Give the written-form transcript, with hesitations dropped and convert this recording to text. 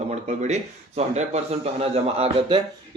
ಮಾಡ್ಕೊಳ್ಬೇಡಿ. So 100% ಹಣ ಜಮಾ ಆಗತ್ತೆ.